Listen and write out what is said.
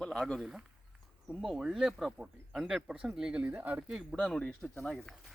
ಆಗೋದಿಲ್ಲ. ತುಂಬ ಒಳ್ಳೆ ಪ್ರಾಪರ್ಟಿ, 100% ಲೀಗಲ್ ಇದೆ. ಅಡಿಕೆ ಬುಡ ನೋಡಿ ಎಷ್ಟು ಚೆನ್ನಾಗಿದೆ.